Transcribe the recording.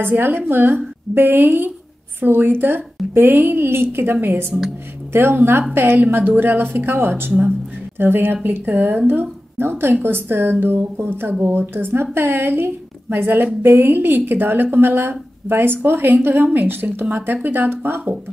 Base alemã, bem fluida, bem líquida mesmo. Então, na pele madura ela fica ótima. Então, eu venho aplicando, não tô encostando o conta-gotas na pele, mas ela é bem líquida, olha como ela vai escorrendo realmente, tem que tomar até cuidado com a roupa.